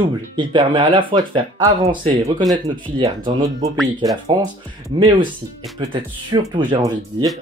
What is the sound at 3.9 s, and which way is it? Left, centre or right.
Speech, centre.